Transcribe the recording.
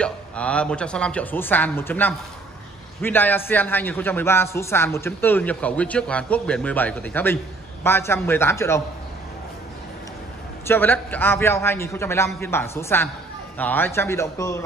165 triệu số sàn 1.5. Hyundai Accent 2013 số sàn 1.4 nhập khẩu nguyên chiếc của Hàn Quốc, biển 17 của tỉnh Thái Bình, 318 triệu đồng. Chevrolet Aveo 2015 phiên bản số sàn. Đấy, trang bị động cơ.